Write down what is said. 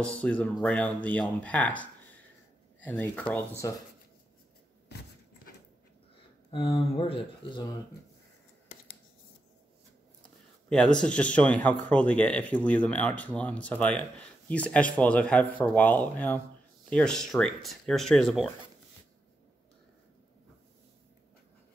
Leave them right out of the packs, and they curl up and stuff. Where did I put this on? Yeah, this is just showing how curled they get if you leave them out too long and stuff like that. These Etch balls I've had for a while now, they are straight. They're straight as a board.